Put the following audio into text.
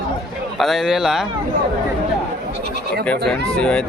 15,000? Okay friends, ఇవైతే.